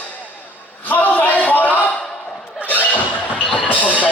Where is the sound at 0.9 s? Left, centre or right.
Left.